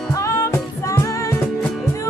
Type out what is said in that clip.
All the time. You.